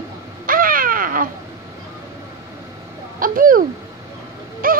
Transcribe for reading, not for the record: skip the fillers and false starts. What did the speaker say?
Ah! A boo!